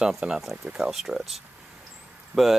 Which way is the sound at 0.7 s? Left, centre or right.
Centre.